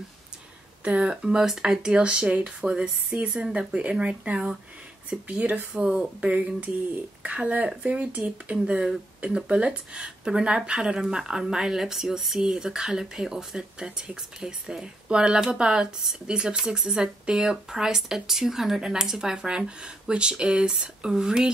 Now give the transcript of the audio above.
The most ideal shade for this season that we're in right now. It's a beautiful burgundy color, very deep in the bullet, but when I apply it on my lips, you'll see the color payoff that takes place there. What I love about these lipsticks is that they're priced at 295 Rand, which is really,